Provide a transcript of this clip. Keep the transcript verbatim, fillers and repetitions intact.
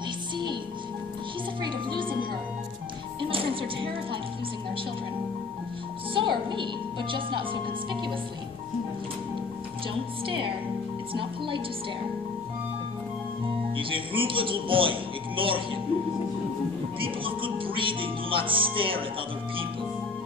I see. He's afraid of losing her. Immigrants are terrified of losing their children. So are we, but just not so conspicuously. Don't stare. It's not polite to stare. He's a rude little boy. Ignore him. People of good breeding do not stare at other people.